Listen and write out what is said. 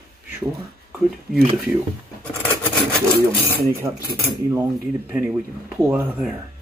Sure could use a few. So the old penny cups, an elongated penny we can pull out of there.